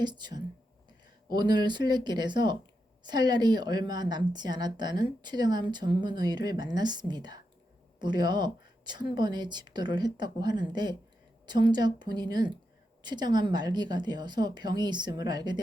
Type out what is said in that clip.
Question. 오늘 순례길에서 살 날이 얼마 남지 않았다는 췌장암 전문의를 만났습니다. 무려 1000번의 집도를 했다고 하는데 정작 본인은 췌장암 말기가 되어서 병이 있음을 알게.